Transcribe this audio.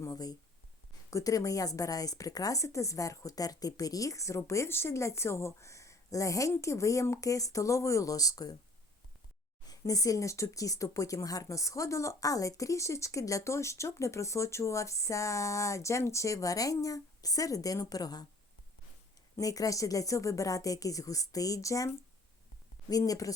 Котрими я збираюсь прикрасити зверху тертий пиріг, зробивши для цього легенькі виямки столовою ложкою. Не сильно, щоб тісто потім гарно сходило, але трішечки для того, щоб не просочувався джем чи варення всередину пирога. Найкраще для цього вибирати якийсь густий джем. Він не